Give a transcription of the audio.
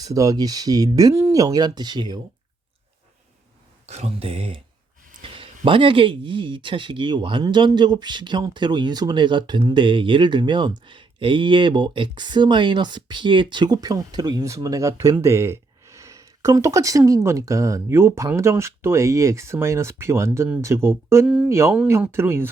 더하기 c는 0이란 뜻이에요. 그런데 만약에 이 2차식이 완전 제곱식 형태로 인수분해가 된대. 예를 들면 a의 뭐 x-p의 제곱 형태로 인수분해가 된대. 그럼 똑같이 생긴 거니까 요 방정식도 a의 x-p 완전 제곱은 0 형태로.